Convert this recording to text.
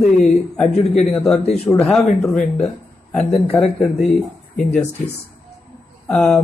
The adjudicating authority should have intervened and then corrected the injustice.